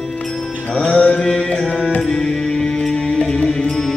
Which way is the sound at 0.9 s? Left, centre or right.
Left.